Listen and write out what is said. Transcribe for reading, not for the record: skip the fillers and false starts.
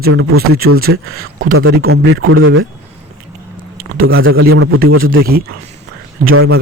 এখানে প্রস্তুতি চলছে, খুব তাড়াতাড়ি কমপ্লিট করে দেবে। তো গাজাকালী আমরা প্রতি বছর দেখি। জয় মা।